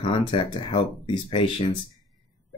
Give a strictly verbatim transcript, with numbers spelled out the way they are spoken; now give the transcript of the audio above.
Contact to help these patients.